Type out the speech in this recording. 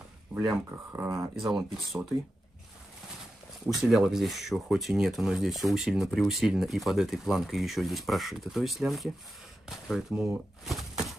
В лямках изолон 500. Усилялок здесь еще хоть и нет, но здесь все усилено-преусилено, и под этой планкой еще здесь прошито, то есть лямки. Поэтому